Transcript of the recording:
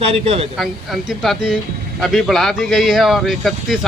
तारीख अंतिम तारीख अभी बढ़ा दी गई है और 31।